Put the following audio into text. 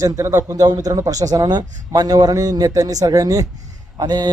जनतेनं दाखवून द्यावं मित्रांनो, प्रशासनानं, मान्यवरांनी, नेत्यांनी, सगळ्यांनी. आणि.